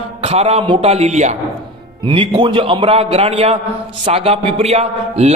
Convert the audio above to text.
ખારા મોટા લીલિયા, નિકુંજ અમરા ગરાણિયા, સાગા પીપરિયા.